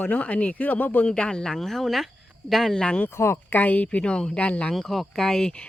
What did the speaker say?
เนาะอันนี้คือเอามาเบิ่งด้านหลังเฮานะ ด้านหลังคอกไก่พี่น้อง ด้านหลังคอกไก่